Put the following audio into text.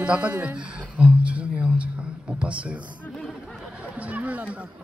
아까 전에 죄송해요. 제가 못 봤어요. 눈물 난다.